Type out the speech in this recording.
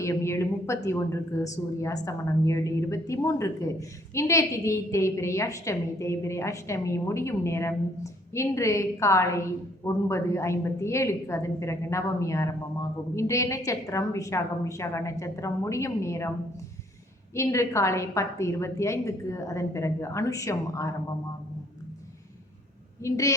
7:31க்கு, சூரிய அஸ்தமனம் 7:23க்கு. இன்றைய திதி தேய்பிறை அஷ்டமி. தேய்பிறை அஷ்டமி முடியும் நேரம் இன்று காலை 9:57க்கு. அதன் பிறகு நவமி ஆரம்பமாகும். இன்றைய நட்சத்திரம் விசாகம். விசாக நட்சத்திரம் முடியும் நேரம் இன்று காலை 10:25க்கு. அதன் பிறகு அனுஷம் ஆரம்பமாகும். இன்றைய